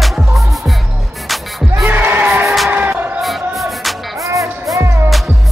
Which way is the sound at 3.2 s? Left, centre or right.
Centre.